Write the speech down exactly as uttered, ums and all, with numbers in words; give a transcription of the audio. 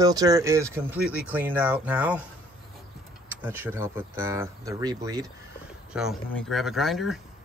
Filter is completely cleaned out now. That should help with the, the rebleed. So let me grab a grinder.